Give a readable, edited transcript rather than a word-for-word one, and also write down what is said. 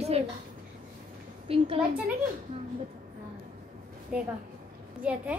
Pink colour. बच्चा नहीं? हाँ, देखो ये थे।